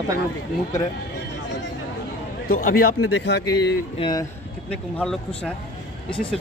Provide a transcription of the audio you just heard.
Move करें। तो अभी आपने देखा कि कितने कुम्हार लोग खुश हैं। इसी।